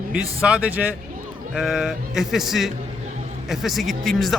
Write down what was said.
Biz sadece Efes'e gittiğimizde.